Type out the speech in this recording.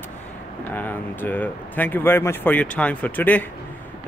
And thank you very much for your time for today.